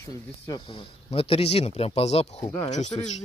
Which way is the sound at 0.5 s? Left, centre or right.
Left.